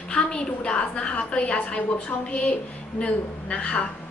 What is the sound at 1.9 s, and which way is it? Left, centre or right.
A woman's voice, left.